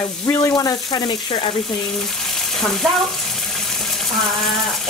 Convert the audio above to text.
I really want to try to make sure everything comes out.